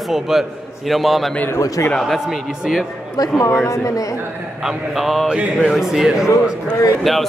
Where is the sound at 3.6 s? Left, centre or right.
Left.